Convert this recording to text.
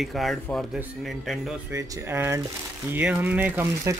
Card for this Nintendo Switch and ये हमने कम से